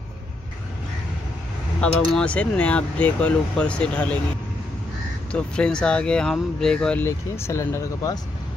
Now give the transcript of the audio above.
अब हम वहाँ से नया ब्रेक ऑयल ऊपर से डालेंगे। तो फ्रेंड्स आ गए हम ब्रेक ऑयल लेके सिलेंडर के पास।